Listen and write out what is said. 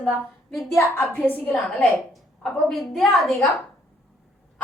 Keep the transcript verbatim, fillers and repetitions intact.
എന്താ? വിദ്യ അഭ്യസിക്കലാണ്, അല്ലേ? അപ്പോൾ വിദ്യ അധികം.